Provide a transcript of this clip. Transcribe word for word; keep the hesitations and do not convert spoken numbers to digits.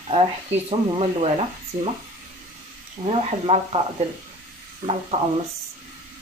حكيتهم هما الأولى تما. هنا واحد معلقه ديال معلقه او نص.